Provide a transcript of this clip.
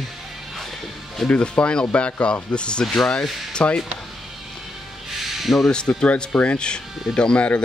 I do the final back off. This is the drive type. Notice the threads per inch. It don't matter.